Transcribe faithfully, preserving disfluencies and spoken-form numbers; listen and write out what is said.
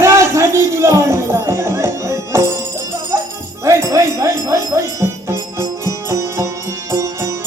त्यासाठी तुला आणलेला आहे. भाई भाई भाई भाई भाई.